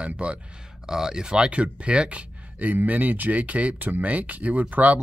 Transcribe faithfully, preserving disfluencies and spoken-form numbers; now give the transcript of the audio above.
But uh, if I could pick a mini J-Cape to make, it would probably